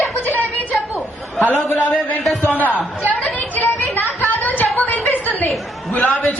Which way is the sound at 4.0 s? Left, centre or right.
Left.